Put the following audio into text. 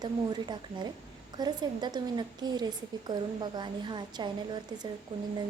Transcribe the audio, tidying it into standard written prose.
तर मोहरी टाकणार आहे. खरंच एकदा तुम्ही नक्की ही रेसिपी करून बघा. आणि हां, चॅनलवरती जर कोणी नवीन